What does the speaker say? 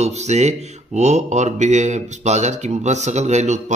रूप से वो और बाजार कीमत पर सकल घरेलू उत्पाद।